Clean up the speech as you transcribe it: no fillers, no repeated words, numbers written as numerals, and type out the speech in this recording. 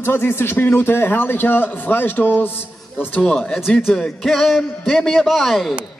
20. Spielminute, herrlicher Freistoß. Das Tor erzielte Kerem Demirbay.